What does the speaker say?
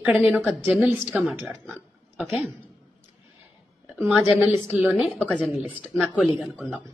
ఇక్కడ నేను ఒక జర్నలిస్ట్ గా మాట్లాడుతున్నాను. ఓకే, మా జర్నలిస్టుల్లోనే ఒక జర్నలిస్ట్, నా కొలీగ్ అనుకుందాం.